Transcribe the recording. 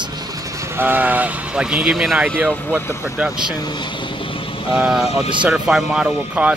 Like, can you give me an idea of what the production of the certified model will cost?